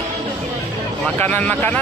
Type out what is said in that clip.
Makanan-makanan.